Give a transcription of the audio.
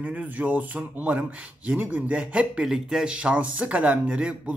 Gününüzce olsun. Umarım yeni günde hep birlikte şanslı kalemleri buluruz.